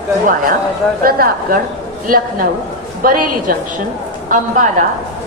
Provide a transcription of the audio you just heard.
Via Pratapgarh, Lucknow, Bareilly Junction, Ambala.